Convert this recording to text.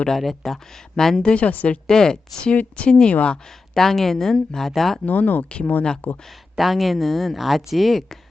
られた 만드셨을 때 地には 땅에는 まだ野の木もなく 땅에는 아직.